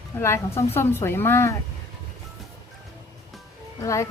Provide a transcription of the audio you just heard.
ลายของส้มๆสวยมาก ลาย